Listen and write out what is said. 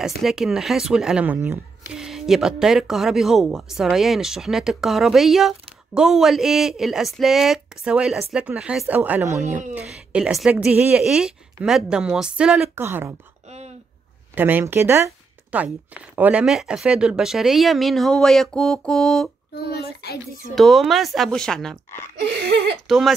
أسلاك النحاس والألمنيوم. يبقى التيار الكهربي هو سريان الشحنات الكهربية جوه الايه؟ الأسلاك، سواء الأسلاك نحاس أو ألمنيوم. الأسلاك دي هي إيه؟ مادة موصلة للكهرباء. تمام كده؟ طيب علماء أفادوا البشرية، مين هو يا كوكو؟ توماس أديسون. توماس أبو شنب. توماس.